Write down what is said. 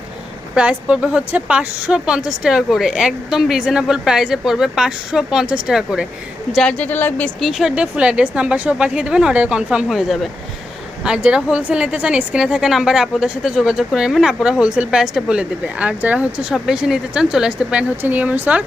Price পড়বে হচ্ছে 550 টাকা করে, একদম রিজনেবল প্রাইসে পড়বে 550 টাকা করে। যার যেটা লাগবে স্ক্রিনশট দিয়ে full address number সহ পাঠিয়ে দেবেন, অর্ডার কনফার্ম হয়ে যাবে। আর যারা হোলসেল নিতে চান, স্ক্রিনে থাকা নাম্বারে আপুদের সাথে যোগাযোগ করে নেবেন, আপুরা হোলসেল প্রাইসটা বলে দেবে। আর যারা হচ্ছে শপে এসে নিতে চান, চলে আসতে পারেন হচ্ছে নিয়ম সল্ট।